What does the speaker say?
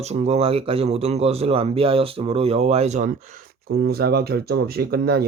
준공하기까지 모든 것을 완비하였으므로 여호와의 전 공사가 결점 없이 끝나니라.